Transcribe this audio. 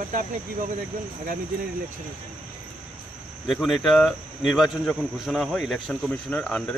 ব্যাপারটা আপনি কিভাবে দেখবেন আগামী দিনের ইলেকশনের জন্য? দেখুন, এটা নির্বাচন যখন ঘোষণা হয়, ইলেকশন কমিশনের আন্ডারে।